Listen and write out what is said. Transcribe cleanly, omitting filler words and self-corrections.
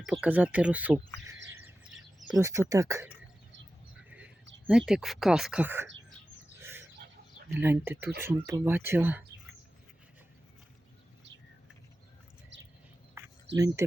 Показати росу. Просто так, знаєте, як в казках. Гляньте, тут що побачила. Гляньте.